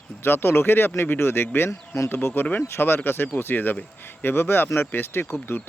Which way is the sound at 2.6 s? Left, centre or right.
Left.